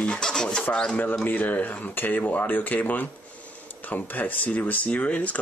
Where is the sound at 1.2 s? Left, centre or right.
Left.